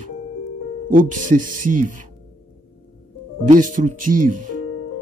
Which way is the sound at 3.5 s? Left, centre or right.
Centre.